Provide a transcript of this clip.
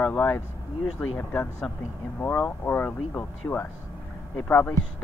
Our lives usually have done something immoral or illegal to us. They probably